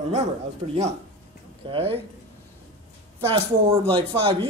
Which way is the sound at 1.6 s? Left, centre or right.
Right.